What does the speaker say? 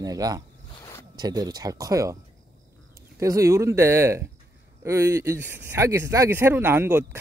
애가 제대로 잘 커요. 그래서 요런데 싹이 새로 난 것.